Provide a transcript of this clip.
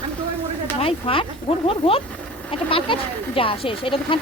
ভাই ফাট, ঘোর ঘোর ঘোর, একটা পাট কাট, যা শেষ। এটা তো ফাট।